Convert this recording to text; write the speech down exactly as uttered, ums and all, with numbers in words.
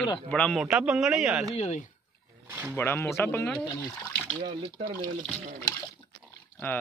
बड़ा मोटा पंगन है यार, बड़ा मोटा पंगन। लित्तर मेल।